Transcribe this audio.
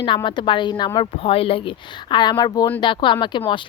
নামাতে পারি না, আমার ভয় লাগে। আর আমার বোন দেখো আমাকে মশলা।